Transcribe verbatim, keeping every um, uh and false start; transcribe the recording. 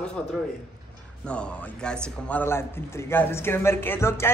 Otro video. No, oiga, eso como ahora la gente intrigada. Ellos quieren ver qué es lo que hay.